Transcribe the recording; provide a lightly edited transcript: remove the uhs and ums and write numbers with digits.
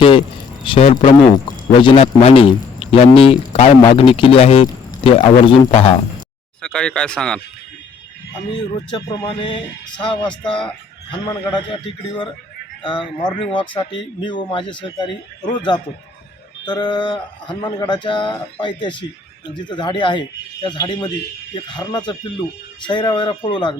शहर प्रमुख वैजनाथ माने यांनी काय मागणी केली आहे ते आवर्जून पहा. सकाळी काय सांगाल? आम्ही रोजच्याप्रमाणे 6 वाजता हनुमानगडाच्या टेकडीवर मॉर्निंग वॉकसाठी मी व माझे सहकारी रोज जातो. तर हनुमानगडाच्या पायथ्याशी जिथं झाडी आहे त्या झाडीमध्ये एक हरणाचं पिल्लू सैरावैरा पळू लागलं.